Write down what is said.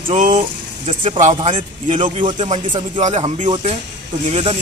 जो जिससे प्रावधानित ये लोग भी होते हैं, मंडी समिति वाले, हम भी होते हैं। तो निवेदन।